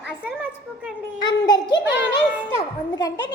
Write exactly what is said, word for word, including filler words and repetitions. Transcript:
అసలు మర్చిపోకండి. అందరికీ నేనే ఇష్టం, ఎందుకంటే.